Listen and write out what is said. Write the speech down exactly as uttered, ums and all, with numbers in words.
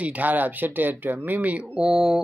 တည်ထားတာဖြစ်တဲ့အတွက်မိမိအိုး။